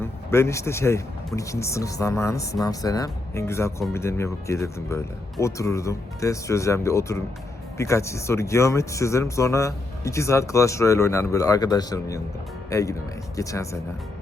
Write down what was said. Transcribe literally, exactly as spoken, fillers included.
Ben işte şey on ikinci sınıf zamanı sınav senem en güzel kombinlerimi yapıp gelirdim böyle. Otururdum, test çözeceğim diye oturdum. Birkaç soru geometri çözerim, sonra iki saat Clash Royale oynardım böyle arkadaşlarımın yanında. Ey gidim ey, geçen sene.